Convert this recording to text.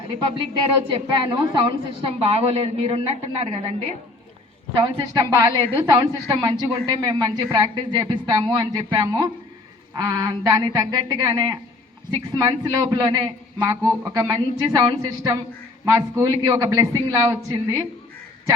Republic day రోజు చెప్పాను, sound system బాగోలేదు, మీరు ఉన్నట్టున్నారు కదండి, సౌండ్ సిస్టమ్ బాగాలేదు, సౌండ్ సిస్టమ్ మంచిగా ఉంటే మేము మంచి ప్రాక్టీస్ చేపిస్తాము అని చెప్పాము. దానికి తగ్గట్టుగానే 6 మంత్స్ లోపులోనే మాకు ఒక మంచి సౌండ్ సిస్టమ్ మా స్కూల్కి ఒక బ్లెస్సింగ్ లా వచ్చింది.